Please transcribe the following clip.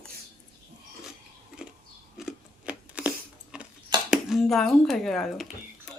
দারুণ খেতে লাগে।